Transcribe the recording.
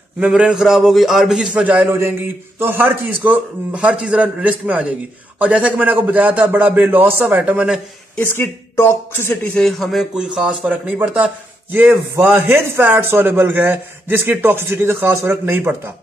Membrane खराब हो गई, आरबीसी फ्रजाइल हो जाएंगी, तो हर चीज जरा रिस्क में आ जाएगी। और जैसा कि मैंने आपको बताया था, बड़ा बेलौस सा विटामिन है, इसकी टॉक्सिसिटी से हमें कोई खास फर्क नहीं पड़ता। ये वाहिद फैट सॉल्युबल है जिसकी टॉक्सिसिटी से खास फर्क नहीं पड़ता।